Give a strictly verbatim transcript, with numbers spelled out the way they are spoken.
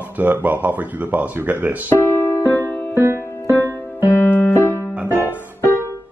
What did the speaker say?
After, well, halfway through the bar, so you'll get this. And off.